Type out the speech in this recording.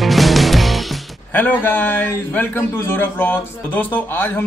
Hello guys, welcome to Zora vlogs. तो दोस्तों आज हम